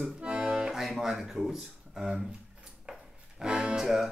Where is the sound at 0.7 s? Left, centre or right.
Centre.